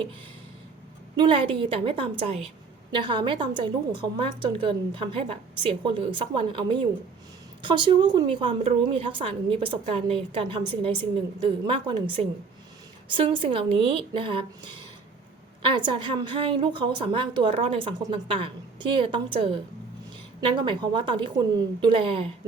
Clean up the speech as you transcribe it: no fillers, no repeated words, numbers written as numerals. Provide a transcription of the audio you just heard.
ดูแลดีแต่ไม่ตามใจนะคะ ไม่ตามใจลูกของเขามากจนเกินทำให้แบบเสียคนหรือสักวันเอาไม่อยู่ เขาเชื่อว่าคุณมีความรู้มีทักษะหรือมีประสบการณ์ในการทำสิ่งใดสิ่งหนึ่ง หรือมากกว่าหนึ่งสิ่ง ซึ่งสิ่งเหล่านี้นะคะ อาจจะทำให้ลูกเขาสามารถเอาตัวรอดในสังคมต่างๆ ที่จะต้องเจอ นั่นก็หมายความว่าตอนที่คุณดูแล